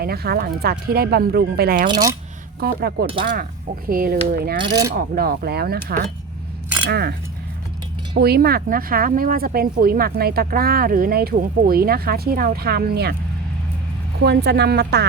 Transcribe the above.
นะคะ หลังจากที่ได้บำรุงไปแล้วเนาะก็ปรากฏว่าโอเคเลยนะ เริ่มออกดอกแล้วนะคะ ปุ๋ยหมักนะคะ ไม่ว่าจะเป็นปุ๋ยหมักในตะกร้าหรือในถุงปุ๋ยนะคะ ที่เราทำเนี่ย ควรจะนำมาตาก